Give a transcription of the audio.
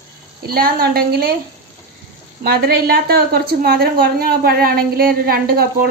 ഇല്ലാന്നുണ്ടെങ്കിൽ മധുരം ഇല്ലാത്ത കുറച്ച് മധുരം കുറഞ്ഞ പഴമാണെങ്കിൽ ഒരു 2 കപ്പോളം.